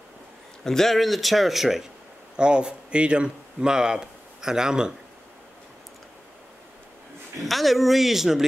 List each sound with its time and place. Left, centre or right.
0.7 s a man's voice: centre
2.3 s speech: centre
7.4 s a man's voice: centre